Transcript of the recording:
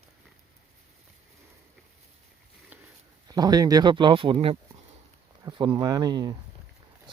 รออย่างเดียวครับ รอฝนครับ ถ้าฝนมานี่